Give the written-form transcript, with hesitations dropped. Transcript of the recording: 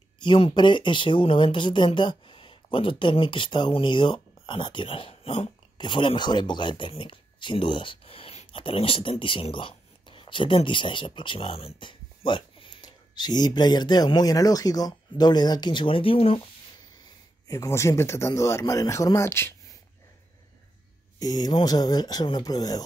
Y un pre-SU 9070 cuando Technics estaba unido a National, ¿no? Que fue la mejor época de Technics, sin dudas, hasta el año 75, 76 aproximadamente. Bueno, CD Player TEAC muy analógico, doble DAC 1541, como siempre tratando de armar el mejor match. Y vamos a hacer una prueba de voz.